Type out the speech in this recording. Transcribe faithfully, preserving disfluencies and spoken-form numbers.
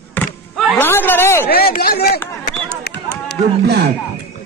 Good block.